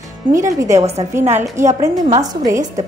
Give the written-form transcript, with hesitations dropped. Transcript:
Mira el video hasta el final y aprende más sobre este.